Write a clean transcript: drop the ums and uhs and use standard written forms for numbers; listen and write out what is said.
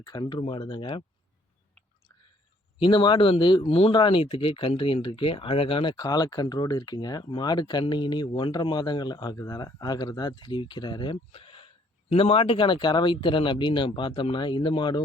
கன்று மாடுதாங்க. இந்த மாடு வந்து மூன்றாம் நீத்துக்கு கன்று இருக்கு. அழகான காலக்கன்றோடு இருக்குங்க. மாடு கன்று இனி 1.5 மாதங்கள் ஆகிறதா தெரிவிக்கிறாரு. இந்த மாட்டுக்கான கறவை திறன் அப்படின்னு நம்ம பார்த்தோம்னா இந்த மாடும்.